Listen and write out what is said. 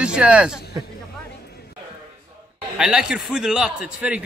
Delicious. I like your food a lot. It's very good.